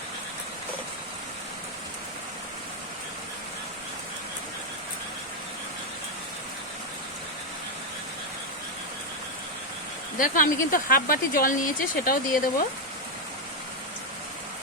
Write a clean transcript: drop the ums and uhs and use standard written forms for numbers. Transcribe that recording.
দেখো আমি কিন্তু হাফ বাটি জল নিয়েছি, সেটাও দিয়ে দেবো।